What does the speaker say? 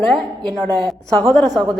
என்னோட சகோதர சகோதரி.